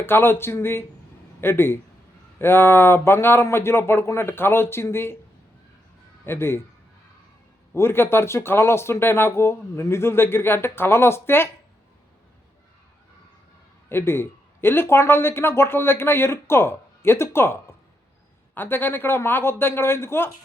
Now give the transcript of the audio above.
కళ వచ్చింది ఏంటి, బంగారం మధ్యలో పడుకున్నట్టు కళ వచ్చింది ఏంటి, ఊరికే తరచూ కళలు వస్తుంటాయి నాకు నిధుల దగ్గరికి. అంటే కళలు వస్తే ఏంటి, వెళ్ళి కొండలు దక్కినా గుట్టలు దక్కినా ఎరుక్కో, ఎతుక్కో, అంతేకాని ఇక్కడ మాకు వద్దంగడం ఎందుకు?